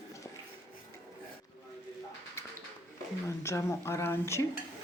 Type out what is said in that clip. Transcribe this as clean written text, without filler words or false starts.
Mangiamo aranci.